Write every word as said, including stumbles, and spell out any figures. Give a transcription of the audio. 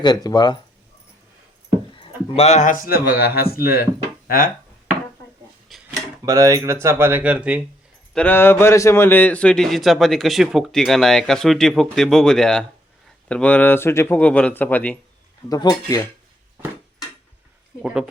करते बाळा? बाळा हसलं बघा, हसलं. हा, बरं, इकडं चपात्या करते. तर अं, बरेचसे म्हणले स्वीटीची चपाती कशी फुगती का नाही, का स्वीटी फुगते बघू द्या. तर बरं, स्वीटी फुगव बरं चपाती. तर फुगती कुठं?